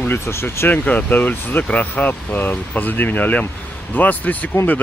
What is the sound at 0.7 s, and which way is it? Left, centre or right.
Speech, left.